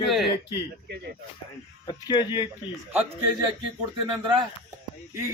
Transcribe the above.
ಅಕ್ಕಿ, 10 ಕೆಜಿ ಅಕ್ಕಿ. 10 ಕೆಜಿ ಅಕ್ಕಿ ಕೊಡ್ತೀನಂದ್ರ ಈಗ.